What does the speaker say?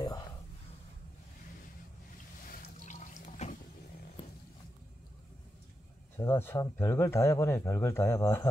제가 참 별걸 다 해보네. 별걸 다 해봐.